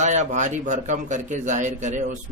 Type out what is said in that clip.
या भारी भरकम करके जाहिर करें। उस।